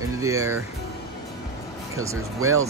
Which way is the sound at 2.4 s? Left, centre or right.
Right.